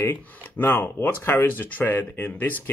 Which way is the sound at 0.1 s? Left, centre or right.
Left.